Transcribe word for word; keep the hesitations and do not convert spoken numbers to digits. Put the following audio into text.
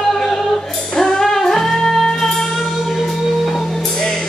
Oh.